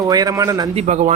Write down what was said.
உயரமான நந்தி பகவான்.